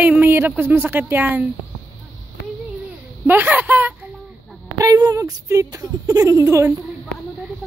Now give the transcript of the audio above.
Ay, mahirap kasi masakit yan. Ba? Try mo mag-split doon.